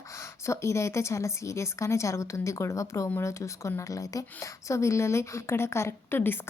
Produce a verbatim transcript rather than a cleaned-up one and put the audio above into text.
So ఇదైతే చాలా సీరియస్గానే జరుగుతుంది గొడవ ప్రోమోలో చూసుకున్నట్లయితే. సో వీళ్ళు ఇక్కడ కరెక్ట్ డిస్కస్.